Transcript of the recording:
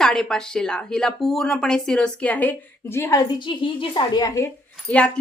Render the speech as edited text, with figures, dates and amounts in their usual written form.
550ला. हिला पूर्णपणे स्वारोवस्की आहे. जी हळदीची ही जी साडी आहे यातली.